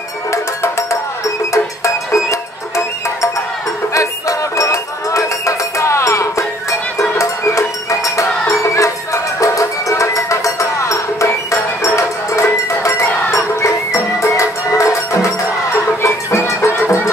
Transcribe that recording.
E sono.